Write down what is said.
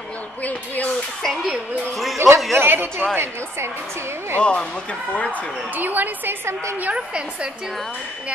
We'll send you. Please. We'll edit it and we'll send it to you. Oh, I'm looking forward to it. Do you want to say something? You're a fencer too. No.